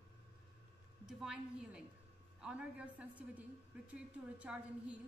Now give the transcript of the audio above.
Divine healing. Honor your sensitivity, retreat to recharge and heal.